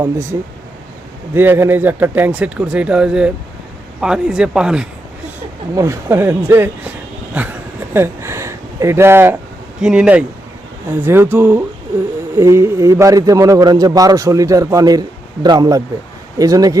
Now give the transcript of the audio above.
দিছি, দিয়ে এখানে এই যে একটা ট্যাঙ্ক সেট করছে। এটা ওই যে পানি মনে করেন যে এটা কিনি নাই, যেহেতু এই বাড়িতে মনে করেন যে 1200 লিটার পানির ড্রাম লাগবে, এই জন্য কি।